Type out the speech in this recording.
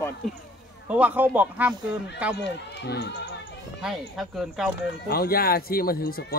เพราะว่าเขาบอกห้ามเกิน9 โมง ให้ถ้าเกิน9 โมงปุ๊บ เอาย่าชีมาถึงสกล